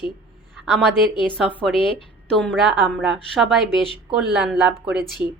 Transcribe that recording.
আমাদের এ সফরে তোমরা আমরা সবাই বেশ কল্যাণ লাভ করেছি।